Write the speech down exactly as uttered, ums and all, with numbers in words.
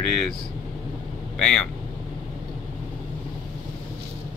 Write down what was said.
It is. Bam.